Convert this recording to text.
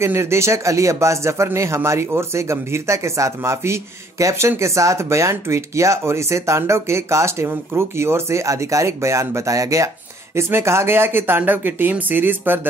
के निर्देशक अली अब्बास जफर ने हमारी ओर से गंभीरता के साथ माफी कैप्शन के साथ बयान ट्वीट किया और इसे तांडव के कास्ट एवं क्रू की ओर से आधिकारिक बयान बताया गया। इसमें कहा गया कि तांडव की टीम सीरीज पर।